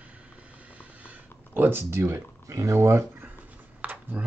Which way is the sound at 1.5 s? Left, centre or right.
Right.